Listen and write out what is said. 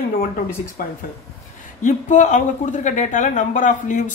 இங்கே 126.5. இப்போ அவங்க கொடுத்துருக்க டேட்டால number of leaves.